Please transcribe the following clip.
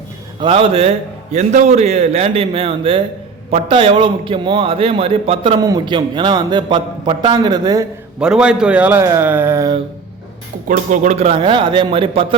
அதாவது எந்த ஒரு லேண்டையுமே வந்து பட்டா எவ்வளோ முக்கியமோ அதே மாதிரி பத்திரமும் முக்கியம். ஏன்னா வந்து பட்டாங்கிறது வருவாய்த்துறையால் கொடுக்குறாங்க. அதே மாதிரி பத்திரம்.